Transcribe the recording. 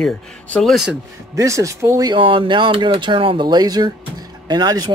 Here. So listen, this is fully on. Now I'm going to turn on the laser, and I just